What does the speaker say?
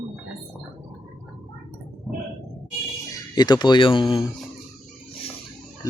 Ito po yung